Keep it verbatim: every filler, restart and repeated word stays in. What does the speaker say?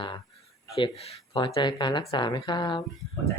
โอเค พอใจการรักษาไหมครับ พอใจ